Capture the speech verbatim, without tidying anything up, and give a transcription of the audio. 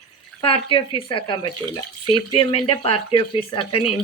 Party ഓഫീസാക്കാൻ പറ്റൂല. C P എമ്മിന്റെ party ഓഫീസാക്കാൻ.